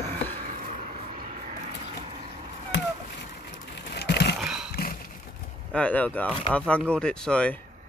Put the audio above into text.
Right, there we go. I've angled it so